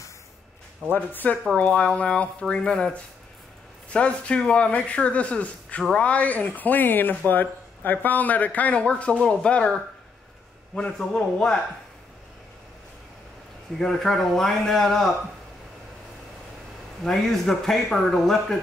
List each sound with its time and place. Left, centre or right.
0.9 s speech: left; by 11.6 s centre
13.7 s speech: centre
17.0 s speech: centre